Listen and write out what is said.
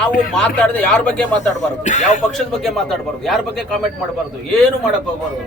ನಾವು ಮಾತಾಡದೆ ಯಾರ ಬಗ್ಗೆ ಮಾತಾಡಬಾರ್ದು, ಯಾವ ಪಕ್ಷದ ಬಗ್ಗೆ ಮಾತಾಡಬಾರ್ದು, ಯಾರ ಬಗ್ಗೆ ಕಾಮೆಂಟ್ ಮಾಡಬಾರ್ದು, ಏನು ಮಾಡಕ್ ಹೋಗ್ಬಾರ್ದು.